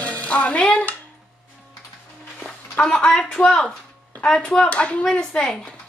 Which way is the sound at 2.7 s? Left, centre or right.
Centre.